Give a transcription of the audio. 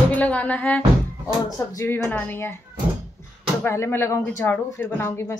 भी लगाना है और सब्जी भी बनानी है। तो पहले मैं लगाऊंगी झाड़ू, फिर बनाऊंगी मैं।